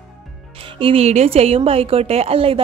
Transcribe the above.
ഈ വീഡിയോ ചെയ്യുമ്പോൾ ആയിക്കോട്ടെ, അല്ല ഇത്.